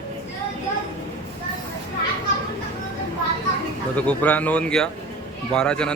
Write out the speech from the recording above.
तर कृपया नोंद घ्या, 12च्या नंतर.